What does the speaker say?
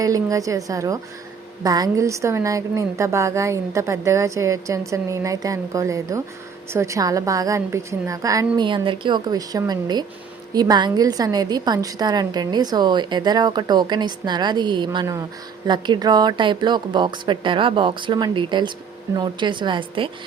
డీటెయిలింగ్గా చేశారో. బ్యాంగిల్స్తో వినాయకుడిని ఇంత బాగా ఇంత పెద్దగా చేయొచ్చు అని నేనైతే అనుకోలేదు. సో చాలా బాగా అనిపించింది నాకు. అండ్ మీ అందరికీ ఒక విషయం అండి, ఈ బ్యాంగిల్స్ అనేది పంచుతారంటండి. సో ఎదర ఒక టోకెన్ ఇస్తున్నారు, అది మనం లక్కీ డ్రా టైప్లో ఒక బాక్స్ పెట్టారు. ఆ బాక్స్లో మన డీటెయిల్స్ నోట్ చేసి వేస్తే